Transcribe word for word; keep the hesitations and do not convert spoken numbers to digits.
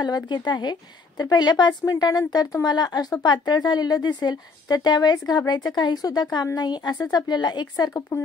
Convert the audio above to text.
हलवत घेत आहे. तर पहिल्या पाच मिनिटानंतर तुम्हाला असं पातळ झालेलं दिसेल, तर त्यावेळेस घाबरायचं काही सुद्धा काम नाही. असंच आपल्याला एकसारखं पुन्हा.